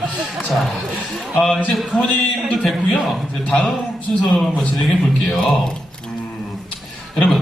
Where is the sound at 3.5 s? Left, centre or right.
Left.